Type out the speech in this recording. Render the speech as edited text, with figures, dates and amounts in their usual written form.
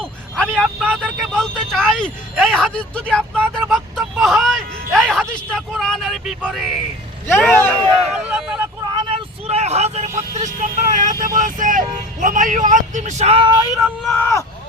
আমি আপনাদেরকে বলতে চাই, এই হাদিস যদি আপনাদের বক্তব্য হয়, এই হাদিসটা কোরআনের বিপরীত। আল্লাহ তাআলা কোরআনের সূরা হজের 32 নম্বর আয়াতে বলেছে, ওয়া মাইয়ুআযযিম শাইরাল্লাহ।